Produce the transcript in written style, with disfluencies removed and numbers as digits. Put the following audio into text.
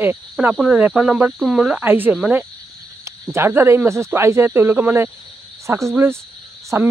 মানে আপোনাৰ ৰেফাৰ নাম্বাৰটো মানে আহিছে। মানে যাৰ যাৰ এই মেছেজটো আহিছে, তেওঁলোকে মানে ছাকচেছফুলি।